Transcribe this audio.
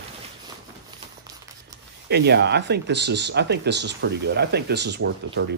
And yeah, I think this is pretty good. I think this is worth the 30.